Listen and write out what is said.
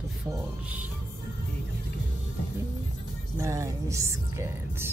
The falls. Nice, good.